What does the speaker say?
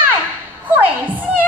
回声。